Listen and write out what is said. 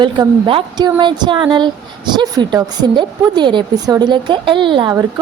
Welcome back to my channel Shefi ടോക്സിന്റെ പുതിയൊരു എപ്പിസോഡിലേക്ക് എല്ലാവർക്കും.